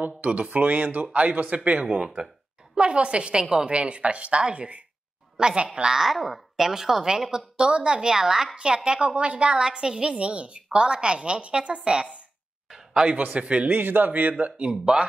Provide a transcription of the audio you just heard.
Tudo fluindo, aí você pergunta: Mas vocês têm convênios para estágios? Mas é claro, temos convênio com toda a Via Láctea e até com algumas galáxias vizinhas. Cola com a gente que é sucesso. Aí você, feliz da vida, embarca.